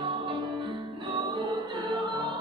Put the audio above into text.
Nous te